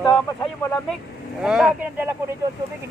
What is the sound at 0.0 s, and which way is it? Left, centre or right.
Speech, centre.